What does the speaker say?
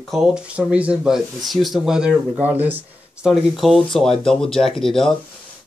Cold for some reason, but it's Houston weather regardless. It's starting to get cold, so I double jacketed up.